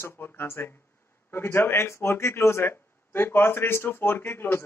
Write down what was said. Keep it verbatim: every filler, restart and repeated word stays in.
To four कहाँ से आएंगे, क्योंकि जब x four के क्लोज है तो ये cos raise to four के क्लोज है।